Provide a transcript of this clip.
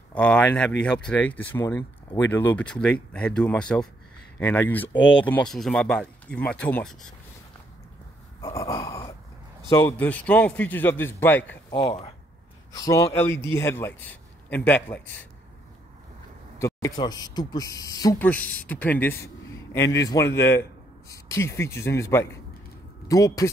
I didn't have any help today, this morning. I waited a little bit too late. I had to do it myself. And I used all the muscles in my body, even my toe muscles. So the strong features of this bike are strong LED headlights and backlights. The lights are super, super stupendous, and it is one of the key features in this bike. Dual piston.